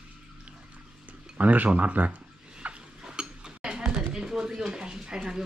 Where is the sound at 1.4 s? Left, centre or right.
Right.